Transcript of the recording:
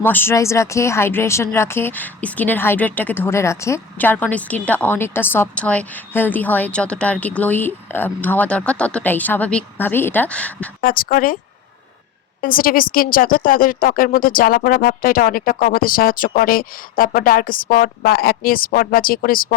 Moisturise রাখে, hydration রাখে, স্কিনের হাইড্রেটটাকে ধরে রাখে, যার কারণে স্কিনটা অনেকটা সফট হয়, হেলদি হয়, যতটা আর কি গ্লোই হওয়া দরকার ততটাই স্বাভাবিকভাবেই এটা কাজ করে। সেন্সিটিভ স্কিন যাদের, তাদের ত্বকের মধ্যে জ্বালা পোড়া ভাবটা এটা অনেকটা কমাতে সাহায্য করে। তারপর ডার্ক স্পট বা অ্যাকনি স্পট বা যে কোনো স্পট।